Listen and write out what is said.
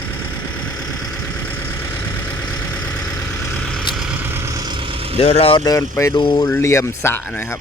เดี๋ยวเราเดินไปดูเหลี่ยมสระหน่อยครับ